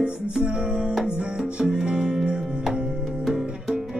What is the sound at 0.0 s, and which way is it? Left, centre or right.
Music, right.